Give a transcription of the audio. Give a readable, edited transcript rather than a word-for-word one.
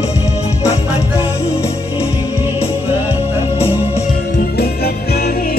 Empat mataku ingin bertemu, ungkapkan.